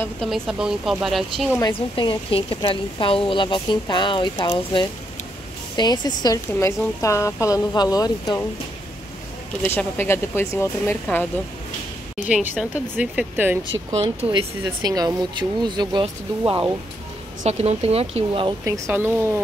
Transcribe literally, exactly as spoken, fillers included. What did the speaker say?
Levo também sabão em pó baratinho, mas não tem aqui, que é pra limpar o, lavar o quintal e tal, né? Tem esse Surf, mas não tá falando o valor, então vou deixar pra pegar depois em outro mercado. E, gente, tanto desinfetante quanto esses assim, ó, multiuso, eu gosto do Uau. Só que não tem aqui, o Uau tem só no...